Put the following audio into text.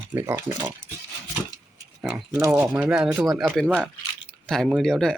ไม่ออกไม่ออก เอามันเอาออกมาไม่ได้นะทุกคนเอาเป็นว่า ถ่ายมือเดียวด้วย